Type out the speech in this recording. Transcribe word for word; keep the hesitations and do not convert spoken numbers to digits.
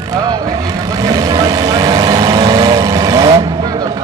Oh, and you can look at his right side. Where the